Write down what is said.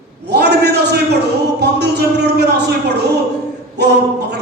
వాడి మీద అసూయపడు, పందులు చంపినోడి పైన అసూయపడు. అక్కడ.